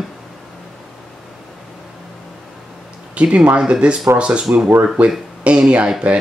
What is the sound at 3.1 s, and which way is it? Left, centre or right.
Speech, right.